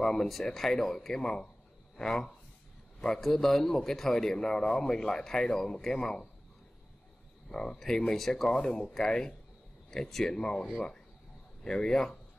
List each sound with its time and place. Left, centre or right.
0.0 s a man's voice: centre
7.4 s a man's voice: centre